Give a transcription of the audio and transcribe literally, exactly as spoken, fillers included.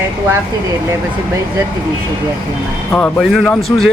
તું આવતી રહી એટલે પછી બઈ જતી રહી છે ઘેરથી અમારે. હા, ભાઈનું નામ શું છે?